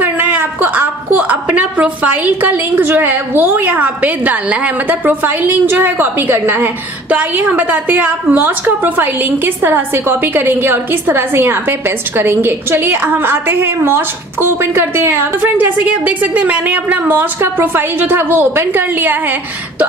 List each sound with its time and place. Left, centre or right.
0.0 s a woman's voice: right
15.8 s a woman's voice: centre